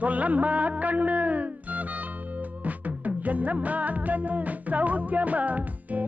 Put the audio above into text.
சொல்லம்மா கண்ணு, என்னம்மா கண்ணு சௌக்கியமா?